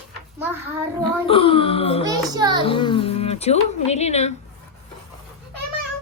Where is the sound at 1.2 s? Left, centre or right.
Centre.